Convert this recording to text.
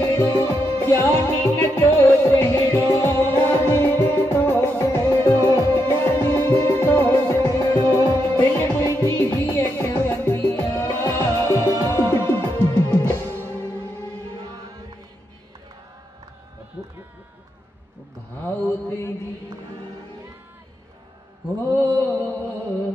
جهڙو گياني نه تو جهڙو، دل منهنجي هيءَ چوندي آ. ڀاءُ تنهنجي هو.